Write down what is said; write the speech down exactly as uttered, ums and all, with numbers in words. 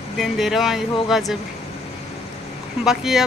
देंदे रहांगे होगा जब। बाकी अब।